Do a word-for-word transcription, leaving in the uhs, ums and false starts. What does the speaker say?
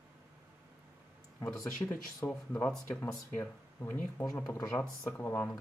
Водозащита часов двадцать атмосфер, в них можно погружаться с аквалангом.